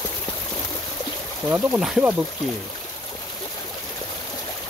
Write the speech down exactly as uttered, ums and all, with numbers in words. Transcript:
こんなとこないわ、ブッキー。